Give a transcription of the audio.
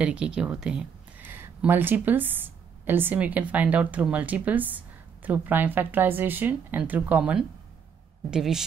तरीके के होते हैं। Multiples, LCM you can find out through multiples, through prime factorization and through common division.